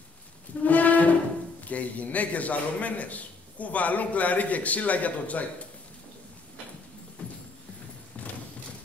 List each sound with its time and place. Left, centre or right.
0.7 s brass instrument: left
1.6 s a man's voice: left
7.2 s music: left